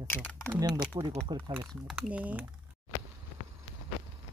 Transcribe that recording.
그래서 투명도 뿌리고 그렇게 하겠습니다. 네.